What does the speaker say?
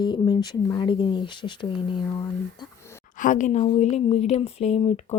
Mention ಮಾಡಿದ್ದೀನಿ ಎಷ್ಟೆಷ್ಟು ಏನೇನು ಅಂತ. ಹಾಗೆ ನಾವು ಇಲ್ಲಿ ಮೀಡಿಯಮ್ ಫ್ಲೇಮ್ ಇಟ್ಕೊಂಡು.